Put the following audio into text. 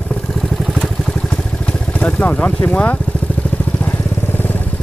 Maintenant, je rentre chez moi.